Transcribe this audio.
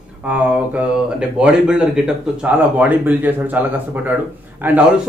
ఒక అంటే body builder getup తో చాలా బాడీ బిల్డ్ చేశాడు, చాలా కష్టపడ్డాడు. And also.